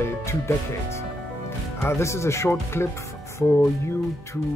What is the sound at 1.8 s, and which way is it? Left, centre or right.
Speech, left.